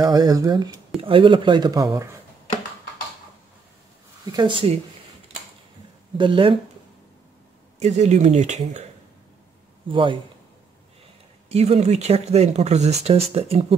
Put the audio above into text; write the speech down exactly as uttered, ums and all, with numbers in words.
As well. I will apply the power. You can see the lamp is illuminating. Why? Even we checked the input resistance, the input